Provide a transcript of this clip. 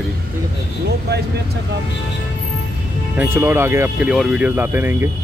ठीक है sir, low price में अच्छा काम। Thanks a lot. आगे आपके लिए और वीडियोस लाते रहेंगे।